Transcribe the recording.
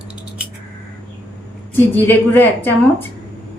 জিরে গুঁড়ো 1 চামচ।